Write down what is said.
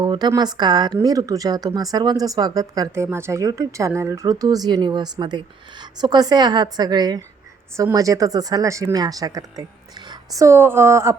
नमस्कार, मी ऋतुजा तुम्हा सर्वांचं स्वागत करते माझ्या यूट्यूब चॅनल ऋतूज युनिवर्समध्ये. सो कसे आहात सगळे? सो मजेतच असाल अशी मी आशा करते. सो.